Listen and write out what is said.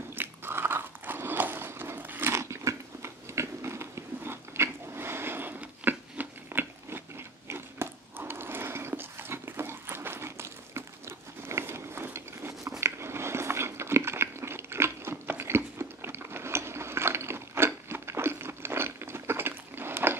(no speech)